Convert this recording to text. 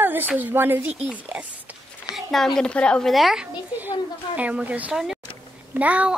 This was one of the easiest. Now I'm gonna put it over there. This is one of the hardest. And we're gonna start new. Now